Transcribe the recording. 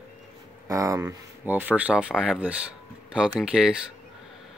Well, first off, I have this Pelican case.